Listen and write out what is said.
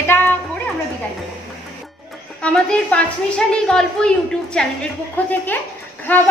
এটা করে আমরা বিদায় নেব। আমাদের পাঁচমিশালি গল্প ইউটিউব চ্যানেলের পক্ষ থেকে খাবার।